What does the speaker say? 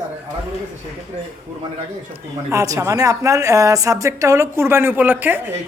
আড়া করে গেছে, সেক্ষেত্রে কুরবানির আগে এসব কুরবানি। আচ্ছা, মানে আপনার সাবজেক্টটা হলো কুরবানি উপলক্ষে।